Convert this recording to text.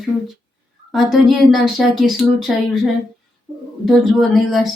Чуть. А тоді на всякий случай вже додзвонилася.